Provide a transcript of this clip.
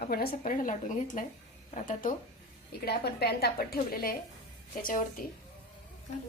आपण असा पराठा लाटून घेतलाय. आता तो इकडे आपण पॅन तापत ठेवलेला आहे, त्याच्यावरती घालून.